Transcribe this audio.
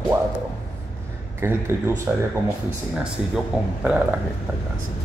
4, que es el que yo usaría como oficina si yo comprara esta casa.